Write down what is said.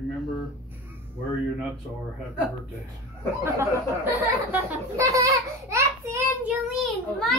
Remember where your nuts are. Happy birthday. That's Angeline. My